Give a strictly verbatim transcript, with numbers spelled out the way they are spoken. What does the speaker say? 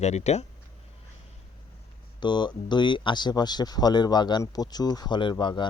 গাড়িটা। তো দুই আশেপাশে ফলের বাগান, প্রচুর ফলের বাগান।